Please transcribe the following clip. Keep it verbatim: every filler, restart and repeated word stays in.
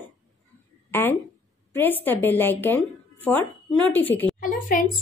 And press the bell icon for notification. Hello friends.